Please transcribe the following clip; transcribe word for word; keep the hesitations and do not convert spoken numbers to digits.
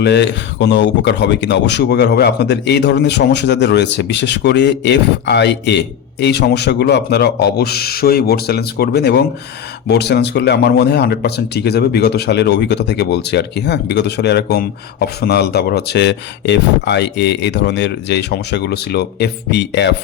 কোনো উপকার হবে কিনা? অবশ্যই উপকার হবে। আপনাদের এই ধরনের সমস্যা যাদের রয়েছে, বিশেষ করে F I A, এই সমস্যাগুলো আপনারা অবশ্যই বোর্ড চ্যালেঞ্জ করবেন এবং বোর্ড চ্যালেঞ্জ করলে আমার মনে হয় হান্ড্রেড পার্সেন্ট ঠিক হয়ে যাবে। বিগত সালের অভিজ্ঞতা থেকে বলছি আর কি। হ্যাঁ, বিগত সালে এরকম অপশনাল, তারপর হচ্ছে F I A, এই ধরনের যে সমস্যাগুলো ছিল, F P F.